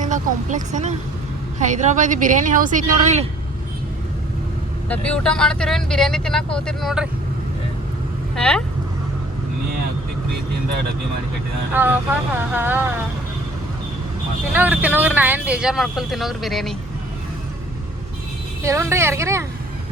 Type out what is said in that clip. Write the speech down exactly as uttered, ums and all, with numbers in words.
Complex ಏನ Hyderabadi biryani house ಐತಿ ನೋಡ್ರಿ ಇಲ್ಲಿ. ಡಬ್ಬಿ ಊಟ ಮಾಡ್ತೀರ ಏನ್ ಬಿರಿಯಾನಿ ತಿನ್ನಕ್ ಹೋಗ್ತೀರಿ ನೋಡ್ರಿ. ಹಾ. ನೀ ಅತಿ ಪ್ರೀತಿಯಿಂದ ಡಬ್ಬಿ ಮಾಡಿ ಕಟ್ಟಿದ. ಹಾ ಹಾ ಹಾ ತಿನ್ನೋಗ್ರಿ ತಿನ್ನೋಗ್ರಿ, ನಾ ಏನ್ ಬೇಜಾರ್ ಮಾಡ್ಕೊಲ್, ತಿನ್ನೋಗ್ರಿ ಬಿರಿಯಾನಿ. ಹೇಳೋಣ್ರಿ ಯಾರಿಗಿರಿ.